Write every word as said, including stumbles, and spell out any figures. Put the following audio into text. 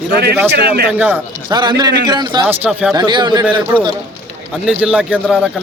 ఈరోజు రాష్ట్ర వ్యాప్తంగా రాష్ట్ర ఫ్యాప్టో పిలుపు మేరకు అన్ని జిల్లా కేంద్రాల.